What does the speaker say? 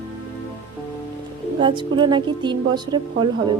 গাছগুলো নাকি 3 বছরে ফল হবে।